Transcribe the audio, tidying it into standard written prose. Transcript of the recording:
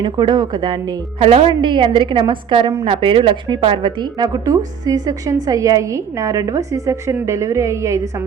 నేను కూడా ఒకదాన్ని. హలో అండి, అందరికీ నమస్కారం. నా పేరు లక్ష్మీ పార్వతి. నాకు 2 C sections అయ్యాయి. నా రెండవ C section delivery అయ్యి 5